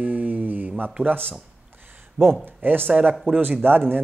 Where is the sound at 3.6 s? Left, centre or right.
Right.